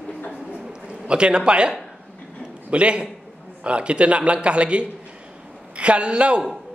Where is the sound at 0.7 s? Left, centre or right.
Right.